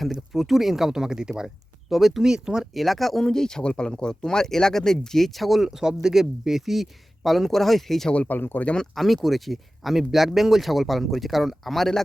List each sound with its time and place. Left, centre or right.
0.3 s speech: centre
1.9 s speech: centre
2.3 s speech: centre
2.7 s speech: centre
5.6 s speech: centre
8.3 s speech: left
9.0 s speech: centre